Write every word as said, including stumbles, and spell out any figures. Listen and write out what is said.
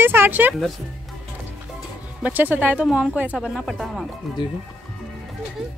Heart shape. अंदर से। बच्चे सताए तो मॉम को ऐसा बनना पड़ता हमारे। देखो।